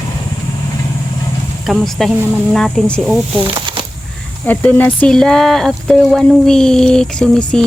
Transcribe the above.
Kamustahin naman natin si Oppo. Eto na sila after one week.